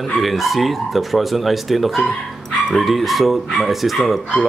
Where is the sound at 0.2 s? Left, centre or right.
Centre.